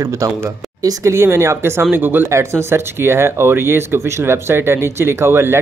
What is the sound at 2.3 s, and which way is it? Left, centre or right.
Speech, right.